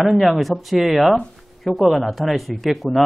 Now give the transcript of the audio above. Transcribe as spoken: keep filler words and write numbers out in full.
많은 양을 섭취해야 효과가 나타날 수 있겠구나.